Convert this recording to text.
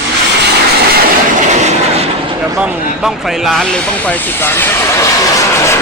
แล้วบ้องไฟล้านหรือบ้องไฟ10 ล้านก็จะเกิดขึ้น